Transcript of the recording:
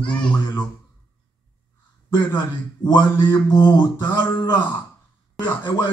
Wọn yẹn lọ. Bẹ́ẹ̀ náà ni wálé mọ́tàrà ẹ wá.